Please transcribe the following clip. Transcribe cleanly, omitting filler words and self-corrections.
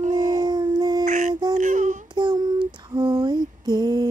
Le le đánh trong thổi kèn.